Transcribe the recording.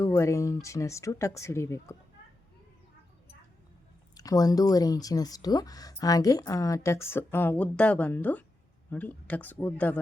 1.5 ಇಂಚಿನಷ್ಟು Tux ಹಿಡಿಬೇಕು, 1.5 ಇಂಚಿನಷ್ಟು. ಹಾಗೆ Tux ಉದ್ದ ಬಂದು ನೋಡಿ, ಟಕ್ಸ್ ಉದ್ದ.